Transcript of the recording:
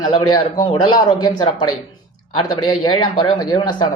நல்லபடியாக இருக்கும். உடல் ஆரோக்கியம் சிறப்படையும். அடுத்தபடியாக ஏழாம் பறவை உங்கள் ஜீவனஸ்தானம்.